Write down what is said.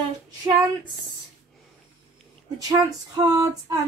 chance cards and